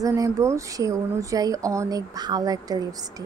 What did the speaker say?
Reasonable, সে অনুযায়ী অনেক ভালো একটা লিপস্টিক।